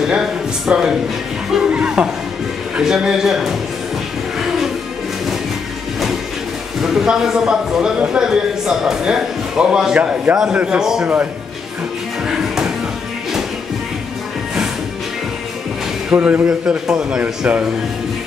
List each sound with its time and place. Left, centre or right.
0.0 s speech: centre
4.4 s music: centre
6.8 s speech: centre
12.3 s music: centre
16.1 s speech: right